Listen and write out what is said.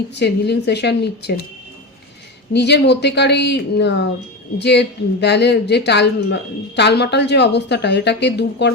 নিচ্ছেন, healing session নিচ্ছেন। নিজের মধ্যেকার এই যে টালমাটাল যে অবস্থাটা, এটাকে দূর।